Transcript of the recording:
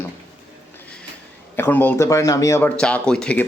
এখন বলতে পারেন আমি আবার চা কই থেকে।